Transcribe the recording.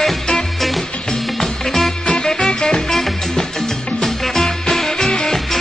(no speech)